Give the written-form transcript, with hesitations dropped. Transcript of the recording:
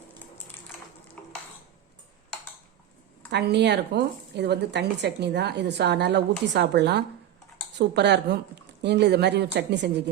தண்ணியாக இருக்கும். இது வந்து தண்ணி சட்னி தான். இது நல்லா ஊற்றி சாப்பிட்லாம், சூப்பராக இருக்கும். நீங்களும் இது மாதிரி ஒரு சட்னி செஞ்சுக்கிங்க.